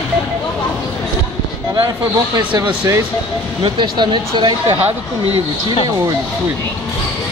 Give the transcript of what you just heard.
Galera, foi bom conhecer vocês. Meu testamento será enterrado comigo. Tirem o olho. Fui.